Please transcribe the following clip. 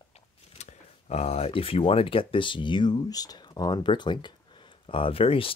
If you wanted to get this used on Bricklink, very